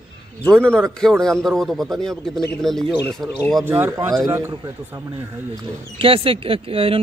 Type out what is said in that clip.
जो इन्होंने रखे होने अंदर वो तो पता नहीं अब कितने कितने लिए होने सर, वो अभी 4-5 लाख रुपए तो सामने है ये जो। कैसे इन्होंने?